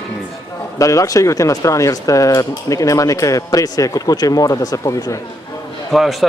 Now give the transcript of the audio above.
Niz. Da li je lakše igrati na strani jer nema neke presije kod kuće i mora da se pobeđuje? Pa šta.